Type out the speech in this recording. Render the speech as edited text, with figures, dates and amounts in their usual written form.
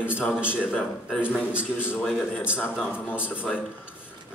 He was talking shit about, that he was making excuses away, got the head slapped on for most of the fight.